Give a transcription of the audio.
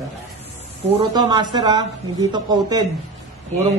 Puro to, master ha. Hindi to coated. Purong